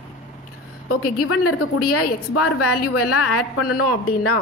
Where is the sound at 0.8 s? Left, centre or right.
Left.